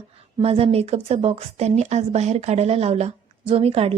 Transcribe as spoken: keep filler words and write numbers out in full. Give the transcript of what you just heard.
माझा मेकअपचा बॉक्स त्यांनी आज बाहेर काढायला लावला, जो मी काढला.